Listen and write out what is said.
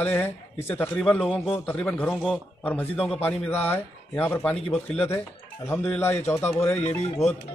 हैं। इससे तकरीबन लोगों को, तकरीबन घरों को और मस्जिदों को पानी मिल रहा है। यहाँ पर पानी की बहुत किल्लत है। अल्हम्दुलिल्लाह ये चौथा बोर है, ये भी बहुत।